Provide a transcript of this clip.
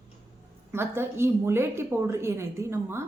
ಮತ್ತು ಈ ಮುಲೇಟಿ ಪೌಡ್ರ್ ಏನೈತಿ, ನಮ್ಮ.